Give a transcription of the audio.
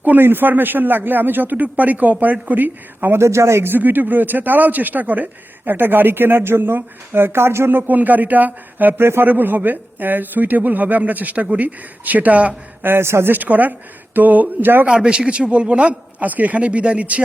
কোনো ইনফরমেশন লাগলে আমি যতটুকু পারি কোঅপারেট করি। আমাদের যারা এক্সিকিউটিভ রয়েছে তারাও চেষ্টা করে একটা গাড়ি কেনার জন্য, কার জন্য কোন গাড়িটা প্রেফারেবল হবে, সুইটেবল হবে, আমরা চেষ্টা করি সেটা সাজেস্ট করার। তো যাই হোক, আর বেশি কিছু বলবো না, আজকে এখানেই বিদায় নিচ্ছি।